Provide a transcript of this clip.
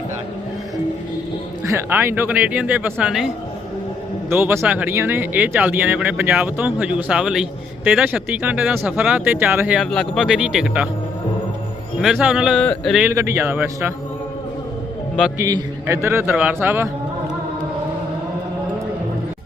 آ انڈو کینیڈین دے بساں نیں، دو بساں کھڑیاں نیں، ایہہ چلدیاں نیں اپنے پنجاب توں حضور صاحب لئی تے ایہدا 36 گھنٹے دا سفر آ تے 4000 لگ بھگ ایہدی ٹکٹ آ۔ میرے حساب نال ریل گڈی زیادہ بیسٹ آ۔ باقی ایدھر دربار صاحب آ۔